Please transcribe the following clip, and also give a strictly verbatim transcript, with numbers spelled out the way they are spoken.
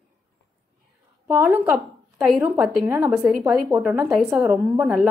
பாலும் கப் தயிரும் பார்த்திங்கன்னா நம்ம சரி பாதி போட்டோம்னா தயிர் சாதம் ரொம்ப நல்லா.